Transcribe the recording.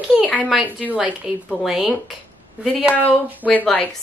Thinking I might do like a blank video with like